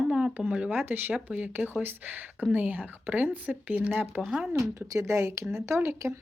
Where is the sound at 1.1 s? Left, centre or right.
Right.